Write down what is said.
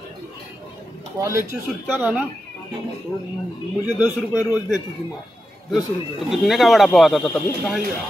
College से छूटता था ना, तो मुझे 10 रुपये रोज देती थी माँ, 10 रुपये। तो कितने का वड़ा पाव आता था तभी? ढाई।